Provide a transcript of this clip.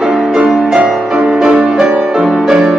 (no speech)